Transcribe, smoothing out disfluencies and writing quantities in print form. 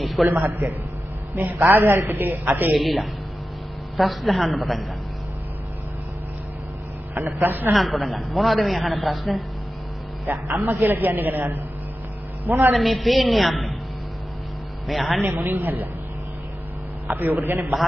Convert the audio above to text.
ඉස්කෝලේ මහත්තයාගේ මේ කාගේ හරි පිටේ අතේ එල්ලිලා ප්‍රශ්න අහන්න පටන් ගන්නවා. අන්න ප්‍රශ්න අහන්න පටන් ගන්නවා. මොනවද මේ අහන ප්‍රශ්න? දැන් අම්මා කියලා කියන්නේ ඉගෙන ගන්න. මොනවද මේ පේන්නේ අම්මේ? මේ අහන්නේ මුණින් හැරිලා. අපි ඔකට කියන්නේ.